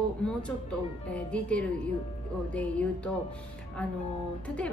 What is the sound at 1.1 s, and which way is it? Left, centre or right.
A woman's voice, centre.